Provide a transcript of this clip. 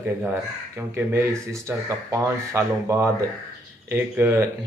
के घर, क्योंकि मेरी सिस्टर का 5 सालों बाद एक।